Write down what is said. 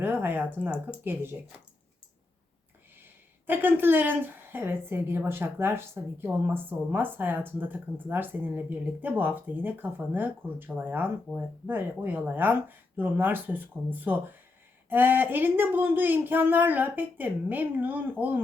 Hayatına akıp gelecek. Takıntıların, evet sevgili Başaklar, tabii ki olmazsa olmaz. Hayatında takıntılar seninle birlikte bu hafta yine kafanı kurcalayan, böyle oyalayan durumlar söz konusu. Elinde bulunduğu imkanlarla pek de memnun olmayan.